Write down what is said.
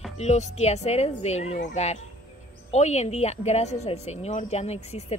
Los quehaceres del hogar. Hoy en día, gracias al Señor, ya no existe.